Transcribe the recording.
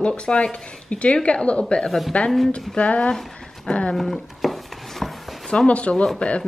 Looks like. You do get a little bit of a bend there. It's almost a little bit of